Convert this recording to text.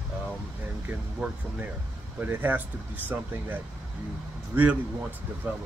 and can work from there. But it has to be something that you really want to develop.